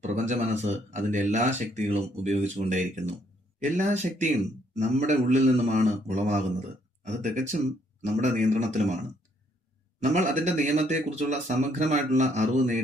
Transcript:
പ്രപഞ്ച മനസ്സ് അതിന്റെ എല്ലാ ശക്തികളും ഉപയോഗിച്ചുകൊണ്ടേയിരിക്കുന്നു. എല്ലാ ശക്തിയും നമ്മുടെ ഉള്ളിൽ നിന്നുമാണ് ഉളവാകുന്നത്. അത് തികച്ചും നമ്മുടെ നിയന്ത്രണത്തിലുമാണ്. നമ്മൾ അതിന്റെ നിയമത്തെക്കുറിച്ചുള്ള സമഗ്രമായിട്ടുള്ള അറിവ്.